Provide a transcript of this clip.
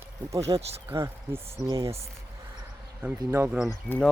Porzeczka, nic nie jest. Tam winogron.